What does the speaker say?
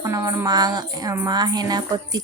এখন আমার মা হেনা করতে।